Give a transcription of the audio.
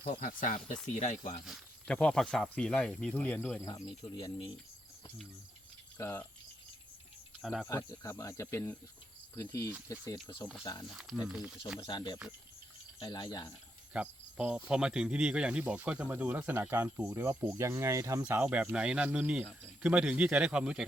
พอผักสาบจะ4 ไร่กว่าครับ เฉพาะผักสาบ4 ไร่มีทุเรียนด้วยนะครับ มีทุเรียนมี อืม ก็ อนาคต อาจจะครับอาจจะเป็นพื้นที่เกษตรผสมผสานนะแต่คือผสมผสานแบบหลายๆอย่างอะ ครับพอมาถึงที่นี่ก็อย่างที่บอกก็จะมาดูลักษณะการปลูกด้วยว่าปลูกยังไงทำเสาแบบไหนนั่นนู่นนี่ ครับผม คือมาถึงที่จะได้ความรู้จาก